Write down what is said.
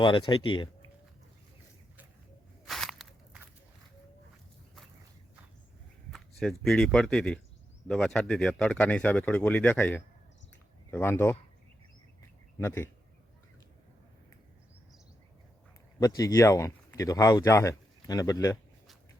સવારે છાંટી છે. સેજ પીળી પડતી હતી, દવા છાંટતી હતી. તડકાના હિસાબે થોડીક ઓલી દેખાય છે, તો વાંધો નથી, બચી ગયા. ઓણ કીધું હાવ જાહે, એને બદલે.